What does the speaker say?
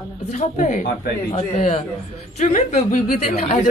Is it Hout Bay? Hout Bay Beach. Hout Bay, yeah. Do you remember we then had